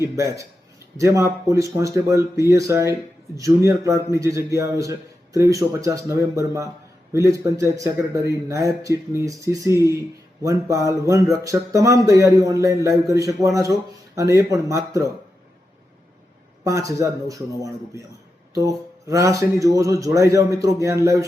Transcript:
Batch, જેમાં આપ police constable, PSI, junior ક્લાર્કની જે જગ્યા આવે છે 2350 નવેમ્બરમાં, વિલેજ પંચાયત સેક્રેટરી, નાયબ ચીટનીસ, સીસી, વનપાલ, વન રક્ષક, તમામ તૈયારી ઓનલાઈન લાઈવ કરી શકવાના છો અને એ પણ માત્ર 5999 રૂપિયામાં. તો રાહ શેની જોવો છો? જોડાઈ જાઓ મિત્રો જ્ઞાન લાઈવ.